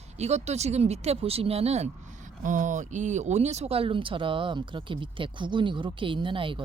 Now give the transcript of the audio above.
이것도 지금 밑에 보시면은 이 오니소갈룸처럼 그렇게 밑에 구근이 그렇게 있는 아이거든요.